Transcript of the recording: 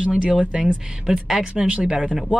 Deal with things, but it's exponentially better than it was.